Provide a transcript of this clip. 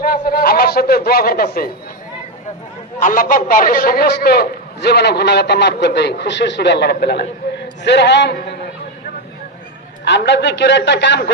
আমার সাথে দোয়া করতেছে, আল্লাহ পাক তার সমস্ত জীবনে গুনাহ মাফ করে দেয়, খুশির সুরে আল্লাহ রাব্বুল আলামিন। যেরকম আমরা যে কেউ একটা কাম।